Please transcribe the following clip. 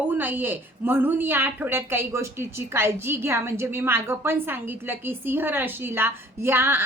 नये म्हणून या आठवड्यात काही गोष्टीची काळजी घ्या. म्हणजे मी मागं पण सांगितलं की सिंह राशीला या